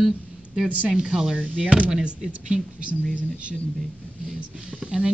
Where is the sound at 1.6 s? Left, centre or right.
Right.